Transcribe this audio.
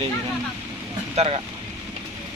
Bentar, Kak.